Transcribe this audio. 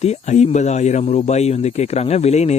1,50,000 ரூபாய் வந்து கேட்குறாங்க. விலை.